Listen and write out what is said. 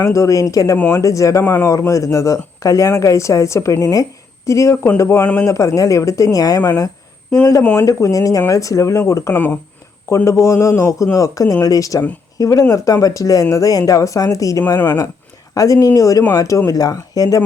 കാണുന്തോറും എനിക്ക് എന്റെ മോന്റെ ജഡമാണ് ഓർമ്മ വരുന്നത്. കല്യാണം കഴിച്ചയച്ച പെണ്ണിനെ തിരികെ കൊണ്ടുപോകണമെന്ന് പറഞ്ഞാൽ എവിടുത്തെ ന്യായമാണ്? നിങ്ങളുടെ മോന്റെ കുഞ്ഞിന് ഞങ്ങൾ ചിലവിലും കൊടുക്കണമോ? കൊണ്ടുപോകുന്നതും നോക്കുന്നതും ഒക്കെ നിങ്ങളുടെ ഇഷ്ടം. ഇവിടെ നിർത്താൻ പറ്റില്ല എന്നത് എന്റെ അവസാന തീരുമാനമാണ്. അതിനിനി ഒരു മാറ്റവുമില്ല. എന്റെ